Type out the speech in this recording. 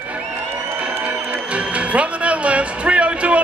From the Netherlands, 302.